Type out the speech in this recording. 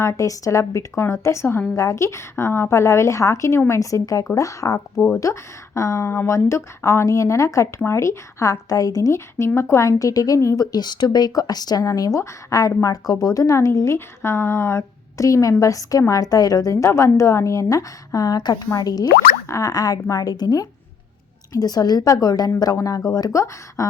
ಟೇಸ್ಟೆಲ್ಲ ಬಿಟ್ಕೊಳುತ್ತೆ. So ಹಾಗಾಗಿ ಪಲಾವ್ ಎಲೆ ಹಾಕಿ ನೀವು ಮೆಣಸಿನ್ಕಾಯಿ ಕೂಡ ಹಾಕ್ಬೋದು. ಒಂದು ಆನಿಯನನ್ನು ಕಟ್ ಮಾಡಿ ಹಾಕ್ತಾಯಿದ್ದೀನಿ. ನಿಮ್ಮ ಕ್ವಾಂಟಿಟಿಗೆ ನೀವು ಎಷ್ಟು ಬೇಕೋ ಅಷ್ಟನ್ನು ನೀವು ಆ್ಯಡ್ ಮಾಡ್ಕೋಬೋದು. ನಾನಿಲ್ಲಿ 3 ಮೆಂಬರ್ಸ್ಗೆ ಮಾಡ್ತಾ ಇರೋದ್ರಿಂದ ಒಂದು ಆನಿಯನ್ನ ಕಟ್ ಮಾಡಿ ಇಲ್ಲಿ ಆ್ಯಡ್ ಮಾಡಿದ್ದೀನಿ. ಇದು ಸ್ವಲ್ಪ ಗೋಲ್ಡನ್ ಬ್ರೌನ್ ಆಗೋವರೆಗೂ.